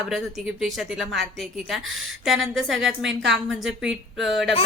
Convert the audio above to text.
घाबरत होती की प्रिशा तिला मारते की काय. त्यानंतर सगळ्यात मेन काम म्हणजे पीठ डब्यात.